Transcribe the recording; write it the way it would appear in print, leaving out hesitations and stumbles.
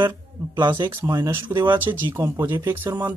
Plus x minus two দেওয়া আছে। জি compose F এক্সের মান।